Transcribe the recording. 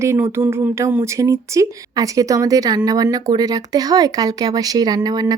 এই নতুন রুমটাও মুছে নিচ্ছি। আজকে তো আমাদের রান্নাবান্না করে রাখতে হয়, কালকে আবার সেই রান্নাবান্না।